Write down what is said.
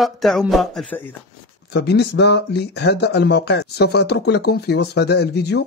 تعم الفائدة. فبالنسبة لهذا الموقع سوف أترك لكم في وصف هذا الفيديو.